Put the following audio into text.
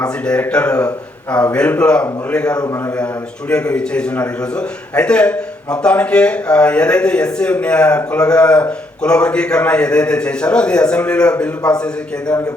మాజీ డైరెక్టర్ వేల్పుల మురళి గారు మన స్టూడియోకి విచ్చేస్తున్నారు ఈరోజు. అయితే మొత్తానికి ఏదైతే ఎస్సీ కుల వర్గీకరణ ఏదైతే చేశారో అది అసెంబ్లీలో బిల్లు పాస్ చేసి కేంద్రానికి